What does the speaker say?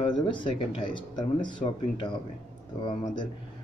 হয়ে যাবে second highest, তার মানে সোয়াপিংটা হবে। তো আমাদের।